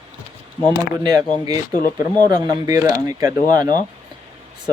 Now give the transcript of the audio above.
Mo man gud ni akong gitulo pero mo rang nambira ang ikaduha, no. So